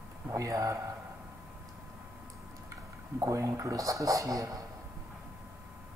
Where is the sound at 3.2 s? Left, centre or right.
Right.